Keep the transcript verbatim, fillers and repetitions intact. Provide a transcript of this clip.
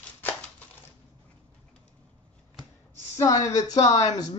Sign of the times.